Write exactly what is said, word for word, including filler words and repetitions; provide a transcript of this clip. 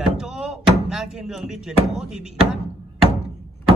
Chuyển chỗ, đang trên đường đi chuyển chỗ thì bị bắt.